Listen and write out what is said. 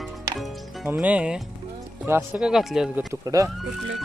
Mummy, हे असं का घातल्यास ग तुकडं? कुठलं?